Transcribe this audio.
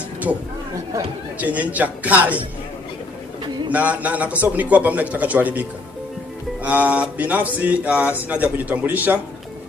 Chenye ncha kali na kwa sababu niko hapa, hamna kitakachoharibika. Binafsi sina haja kujitambulisha.